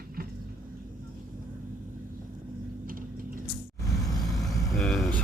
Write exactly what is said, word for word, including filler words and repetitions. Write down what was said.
예,